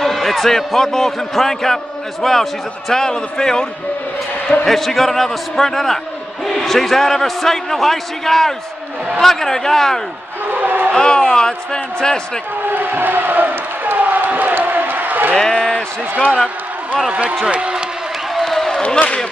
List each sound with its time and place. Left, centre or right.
0.0 s a man's voice: centre
4.6 s a man's voice: centre
10.5 s music: right
11.0 s a man's voice: centre
12.7 s a sound: right
15.3 s basketball bounce: centre
17.1 s a man's voice: right
18.4 s a sound: centre